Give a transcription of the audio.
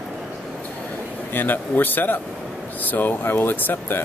And we're set up, so I will accept that.